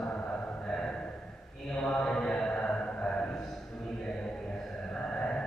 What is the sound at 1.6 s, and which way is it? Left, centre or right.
Mantra, centre.